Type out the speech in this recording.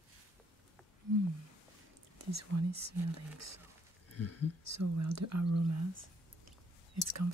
This one is smelling so well. The aromas. It's come.